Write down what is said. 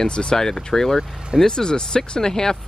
Against the side of the trailer. And this is a 6.5